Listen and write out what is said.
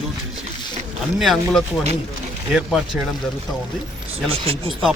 చేసి అన్ని అంగులతోని ఏర్పాటు చేయడం జరుగుతూ ఉంది. ఇలా శంకుస్థాపన.